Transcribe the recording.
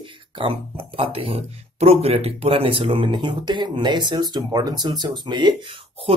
काम आते हैं। प्रोकैरियोटिक पुराने सेलों में नहीं होते हैं, नए सेल्स जो मॉडर्न सेल्स हैं उसमें ये होते।